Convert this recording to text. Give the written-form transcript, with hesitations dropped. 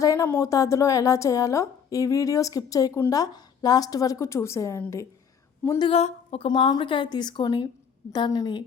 సరైన మోతాదులో ఎలా చేయాలో ఈ వీడియో స్కిప్ చేయకుండా లాస్ట్ వరకు చూసేయండి. ముందుగా ఒక మామిడికాయ తీసుకొని దానిని